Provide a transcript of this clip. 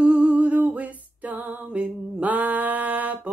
The wisdom in my